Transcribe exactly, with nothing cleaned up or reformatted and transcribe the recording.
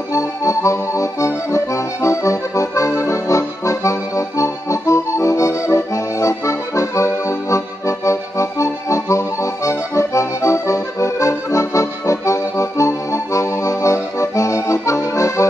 (no speech)